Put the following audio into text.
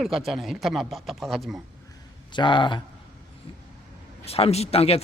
같잖아요. 힐타만 빡 하지만. 자, 30단계.